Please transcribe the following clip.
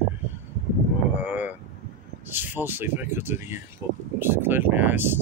But just fall asleep very good in here, but just close my eyes.